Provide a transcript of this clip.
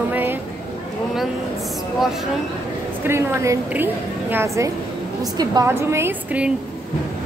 में women's washroom, screen 1 entry यहाँ से, उसके बाजू में ही स्क्रीन।